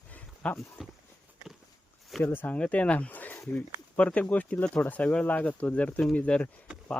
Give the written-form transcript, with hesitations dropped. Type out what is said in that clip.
हां, त्याला सांगत आहे ना, प्रत्येक गोष्टीला थोडासा वेळ लागतो. जर तुम्ही जर.